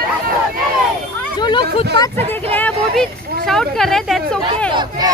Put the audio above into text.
जो लोग फुटपाथ से देख रहे हैं वो भी शाउट कर रहे हैं that's okay.